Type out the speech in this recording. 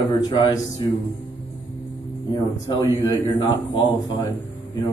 Ever tries to tell you that you're not qualified,